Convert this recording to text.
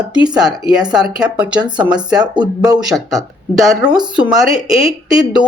अतिसार यासारख्या पचन समस्या उद्भवू शकतात. दररोज सुमारे 1 ते 2.